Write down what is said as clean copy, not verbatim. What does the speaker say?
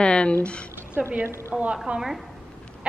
And Sophia's a lot calmer.